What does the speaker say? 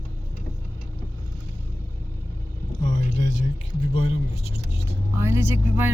Ailecek bir bayram geçirdik işte. Ailecek bir bayram.